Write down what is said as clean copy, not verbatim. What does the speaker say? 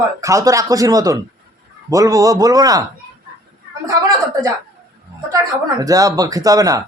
খাও তো রাক্ষসীর মতন। বলবো বলবো না। আমি খাবো না তোরটা, যা, তোরটা আর খাবো না আমি। যা, খেতে হবে না।